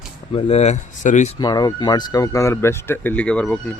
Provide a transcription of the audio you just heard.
ಆಮೇಲೆ ಸರ್ವಿಸ್ ಮಾಡ್ಬೇಕು, ಮಾಡಿಸ್ಕೋಬೇಕಂದ್ರೆ ಬೆಸ್ಟ್ ಇಲ್ಲಿಗೆ ಬರ್ಬೇಕು ನೀವು.